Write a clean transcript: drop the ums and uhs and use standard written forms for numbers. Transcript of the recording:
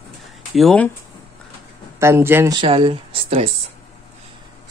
Yung tangential stress.